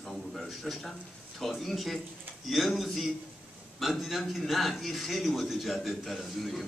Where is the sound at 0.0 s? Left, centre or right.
Centre.